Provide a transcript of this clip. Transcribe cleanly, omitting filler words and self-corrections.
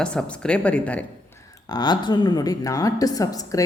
Subscriber ಇದ್ದಾರೆ. ಆದ್ರೂ ನೋಡಿ, not subscribe.